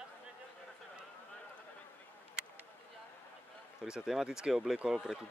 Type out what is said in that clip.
Ktorý sa tematicky obliekol pre túto.